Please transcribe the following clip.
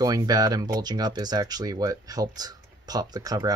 Going bad and bulging up is actually what helped pop the cover out.